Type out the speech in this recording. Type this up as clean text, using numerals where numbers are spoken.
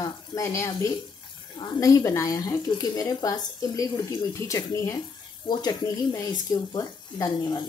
मैंने अभी नहीं बनाया है क्योंकि मेरे पास इमली गुड़ की मीठी चटनी है, वो चटनी ही मैं इसके ऊपर डालने वाली।